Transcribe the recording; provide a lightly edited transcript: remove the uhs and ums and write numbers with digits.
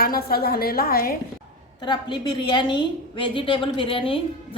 छान असा झालेला आहे. तर आपली बिर्याणी, व्हेजिटेबल बिर्याणी.